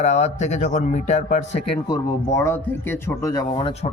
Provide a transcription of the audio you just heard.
Hour থেকে যখন metre per second করব, বড় থেকে ছোট যাব, মানে ছোট।